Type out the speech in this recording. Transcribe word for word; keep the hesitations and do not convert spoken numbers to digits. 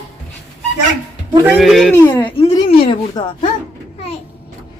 Gel. Burada Evet. indireyim mi yere? İndireyim mi yere burada? Ha? Hayır.